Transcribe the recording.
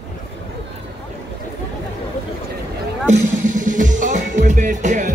Up with it, yeah.